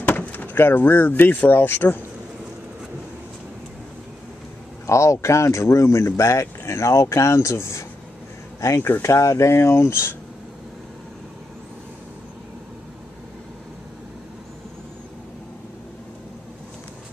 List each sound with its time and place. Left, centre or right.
0.0 s speech: left
4.8 s speech: left